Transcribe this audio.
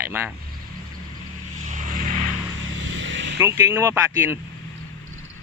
มาก กรุงกิ้งนึกว่าปลากิน